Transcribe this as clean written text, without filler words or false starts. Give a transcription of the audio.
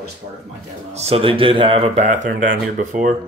Was part of my demo. So they did have a bathroom down here before?